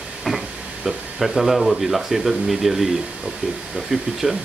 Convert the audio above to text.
The patella will be luxated medially. Okay, a few pictures.